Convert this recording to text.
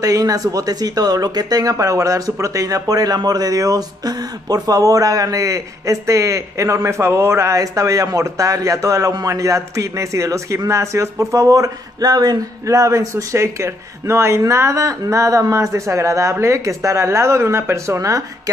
Proteína, su botecito o lo que tenga para guardar su proteína, por el amor de Dios. Por favor, háganle este enorme favor a esta bella mortal y a toda la humanidad fitness y de los gimnasios. Por favor, laven, laven su shaker. No hay nada, nada más desagradable que estar al lado de una persona que